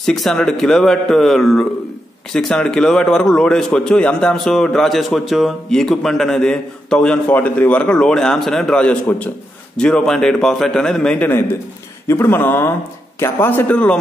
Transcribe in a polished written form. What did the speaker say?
600 kilowatt వరకు load వేసుకోవచ్చు. ఎంత యాంప్స్ డ్రా చేసుకోవచ్చు? ఎక్విప్మెంట్ అనేది 1043 వరకు లోడ్ యాంప్స్ అనేది డ్రా చేసుకోవచ్చు. 0.8 పవర్ ఫ్యాక్టర్ అనేది మెయింటైన్ అయ్యింది. ఇప్పుడు మనం కెపాసిటర్లో